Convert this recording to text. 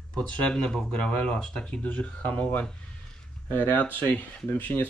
potrzebne, bo w gravelu aż takich dużych hamowań raczej bym się nie